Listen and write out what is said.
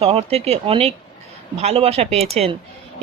শহর থেকে অনেক ভালোবাসা পেয়েছেন।